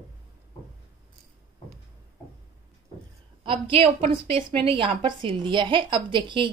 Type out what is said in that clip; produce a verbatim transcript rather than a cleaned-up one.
अब ये open space मैंने यहाँ पर सिल दिया है। अब देखिए।